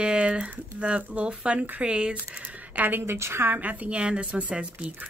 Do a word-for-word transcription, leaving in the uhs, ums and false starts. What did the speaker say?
Did the little fun craze, adding the charm at the end. This one says be